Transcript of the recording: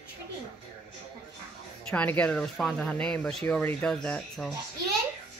Trying to get her to respond to her name, but she already does that, so. Eden?